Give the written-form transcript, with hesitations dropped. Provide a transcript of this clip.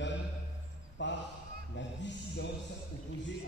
Par la dissidence opposée.